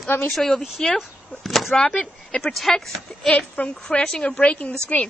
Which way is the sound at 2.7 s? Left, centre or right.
Centre.